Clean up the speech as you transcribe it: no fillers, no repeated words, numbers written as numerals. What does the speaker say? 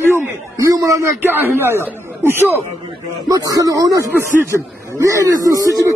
اليوم رانا كاع هنايا، وشوف ما تخلعوناش بالسجن، لأن السجن.